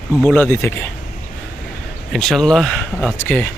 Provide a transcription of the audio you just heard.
মুলাদি থেকে। ইনশাল্লাহ আজকে।